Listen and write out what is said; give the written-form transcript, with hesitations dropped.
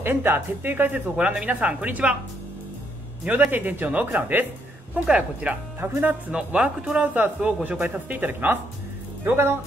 エンター徹底解説をご覧の皆さん、こんにちは。明大店店長のクラウンです。今回はこちらタフナッツのワークトラウザースをご紹介させていただきます。動画の